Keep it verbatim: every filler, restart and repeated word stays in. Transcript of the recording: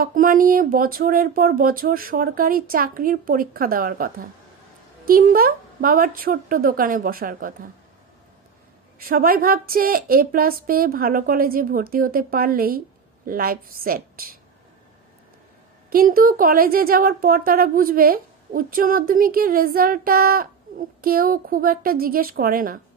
তকমা নিয়ে বছরের পর বছর সরকারি চাকরির পরীক্ষা দেওয়ার কথা, কিংবা বাবার ছোট্ট দোকানে বসার কথা। সবাই ভাবছে এ প্লাস পেয়ে ভালো কলেজে ভর্তি হতে পারলেই লাইফ সেট। কিন্তু কলেজে যাওয়ার পর তারা বুঝবে উচ্চ মাধ্যমিকের রেজাল্টটা কেউ খুব একটা জিজ্ঞেস করে না।